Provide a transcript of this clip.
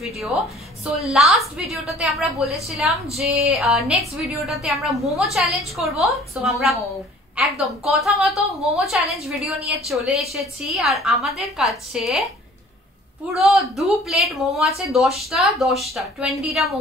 Video. So last ভিডিওটাতে আমরা বলেছিলাম যে নেক্সট ভিডিওটাতে আমরা মোমো চ্যালেঞ্জ করব। সো আমরা একদম কথা মতো মোমো চ্যালেঞ্জ ভিডিও নিয়ে চলে এসেছি। আর আমাদের কাছে পুরো দু প্লেট মোমো আছে, 10টা 10টা 20টা।